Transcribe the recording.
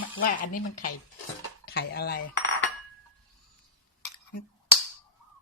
ว่าอันนี้มันไข่อะไร